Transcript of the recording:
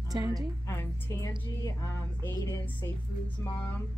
Tangi? I'm Tangi. I'm Aiden Seifu's mom.